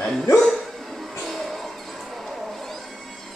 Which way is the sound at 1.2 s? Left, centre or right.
Centre.